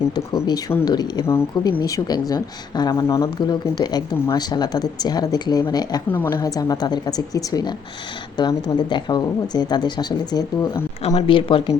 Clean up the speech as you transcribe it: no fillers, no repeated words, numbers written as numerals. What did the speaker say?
কিন্তু খুবই সুন্দরী এবং খুবই মিশুক একজন। আর আমার ননদগুলোও কিন্তু একদম মাশাআল্লাহ, তাদের চেহারা দেখলে মানে এখনও মনে হয় যে আমরা তাদের কাছে কিছুই না। তো আমি তোমাদের দেখাবো যে তাদের আসলে যেহেতু আমার বিয়ের পর কিন্তু।